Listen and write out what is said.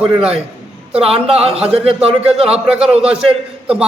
दाखवलेला आहे. तर अण्णा हजारे तालुक्यात जर हा प्रकार होत असेल तर.